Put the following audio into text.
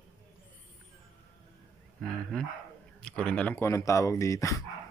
Hindi ko rin alam kung anong tawag dito.